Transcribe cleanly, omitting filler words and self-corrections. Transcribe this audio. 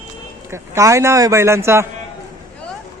काय नाव आहे बैलांचा?